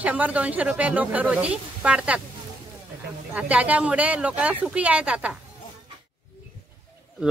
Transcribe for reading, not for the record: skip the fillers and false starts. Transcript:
100-200 रुपये लोक रोजी पाडतात, त्याच्यामुळे लोक सुखी आहेत आता.